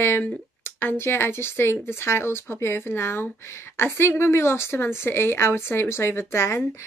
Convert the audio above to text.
And yeah, I just think the title's probably over now. I think when we lost to Man City, I would say it was over then.